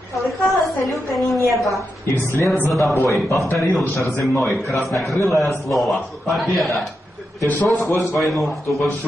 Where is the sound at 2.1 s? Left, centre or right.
Left.